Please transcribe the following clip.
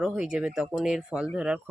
হয়ে যাবে, তখন এর ফল ধরার।